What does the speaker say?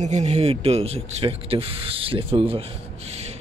Again, who does expect to slip over?